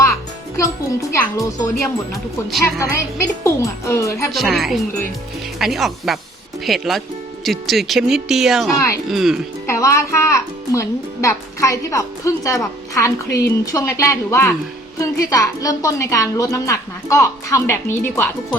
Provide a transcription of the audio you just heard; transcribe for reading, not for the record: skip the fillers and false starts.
เครื่องปรุงทุกอย่าง low sodium หมดนะทุกคนแทบจะไม่ได้ปรุงอ่ะเออแทบจะไม่ได้ปรุงเลย อันนี้ออกแบบเผ็ดแล้วจืดๆเค็มนิดเดียว ใช่ อืม แต่ว่าถ้าเหมือนแบบใครที่แบบเพิ่งจะแบบทานคลีนช่วงแรก ๆ หรือว่าเพิ่งที่จะเริ่มต้นในการลดน้ำหนักนะ ก็ทำแบบนี้ดีกว่าทุกคน